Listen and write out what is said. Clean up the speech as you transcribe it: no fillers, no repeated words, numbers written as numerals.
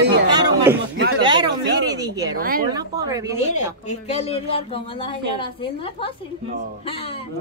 Quitaron al mosquitero, mire, y dijeron, con la pobre viejita. Mire, es que lidiar con una señora así no es fácil. No.